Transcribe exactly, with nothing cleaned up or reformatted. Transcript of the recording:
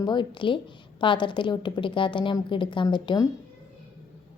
ഇഡ്ഡലി പാത്രത്തിൽ ഒട്ടിപ്പിടിക്കാതെ തന്നെ നമുക്ക് എടുക്കാൻ പറ്റും.